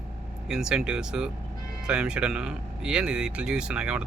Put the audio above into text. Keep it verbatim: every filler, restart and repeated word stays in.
Incentives, prime sudden. ఏంది ఇది ఇట్లా చూపిస్తున్నా? నాకు.